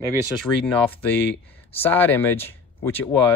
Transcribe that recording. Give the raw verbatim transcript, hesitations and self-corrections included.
Maybe it's just reading off the side image, which it was.